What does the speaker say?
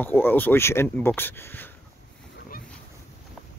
Aus euch Entenbox.